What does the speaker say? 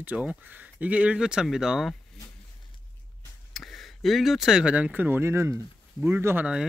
있죠. 이게 일교차입니다. 일교차의 가장 큰 원인은 물도 하나의.